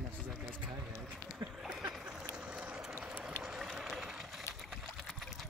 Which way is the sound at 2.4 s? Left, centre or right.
Right.